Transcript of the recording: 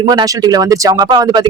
National டிவில வந்துருச்சு. அவங்க அப்பா வந்து.